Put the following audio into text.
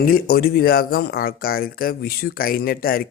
എങ്കിൽ ഒരു വിഭാഗം ആൾക്കാർക്ക് വിഷു കഴിഞ്ഞിട്ടായിരിക്കും.